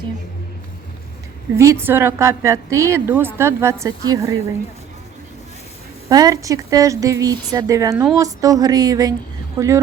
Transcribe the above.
Від 45 до 120 гривень. Перчик теж дивіться, 90 гривень.